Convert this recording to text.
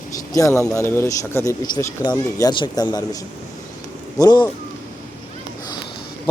Ciddi anlamda hani böyle şaka değil, 3-5 gram değil. Gerçekten vermişim. Bunu.